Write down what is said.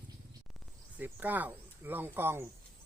19ลองกอง